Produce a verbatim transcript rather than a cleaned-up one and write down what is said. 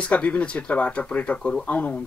देशका विभिन्न क्षेत्रबाट पर्यटकहरू आउनुहुन्छ।